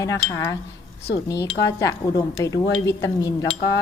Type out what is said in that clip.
นะคะ สูตรนี้ก็จะอุดมไปด้วยวิตามิน แล้วก็